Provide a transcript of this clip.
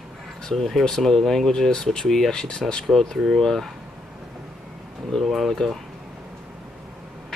So here are some of the languages, which we actually just now scrolled through a little while ago.